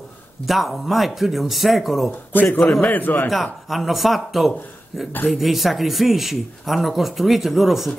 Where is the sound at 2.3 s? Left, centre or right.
Left.